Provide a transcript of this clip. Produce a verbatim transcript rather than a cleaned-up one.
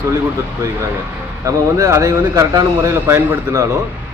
சொல்லி கொடுத்துட்டு போயிருக்கிறாங்க. நம்ம வந்து அதை வந்து கரெக்டான முறையில் பயன்படுத்தினாலும்.